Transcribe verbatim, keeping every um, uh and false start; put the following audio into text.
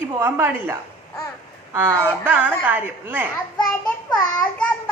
പോകാൻ പാടില്ല. ആ. ആ, അതാണ് കാര്യം അല്ലേ? അവിടെ പോകാൻ.